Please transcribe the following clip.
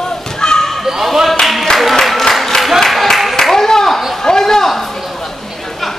Oyna! Oyna!